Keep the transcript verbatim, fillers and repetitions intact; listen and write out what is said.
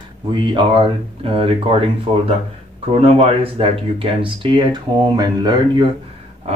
We are uh, recording for the coronavirus that you can stay at home and learn your.